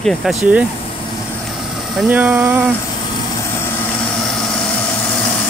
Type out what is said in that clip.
다시 안녕.